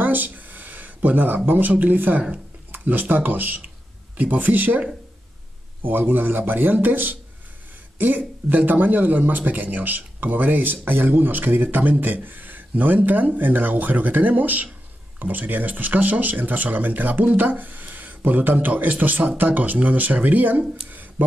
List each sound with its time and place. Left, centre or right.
0.0 s a sound: right
1.8 s speech: right
5.9 s speech: right
8.5 s speech: right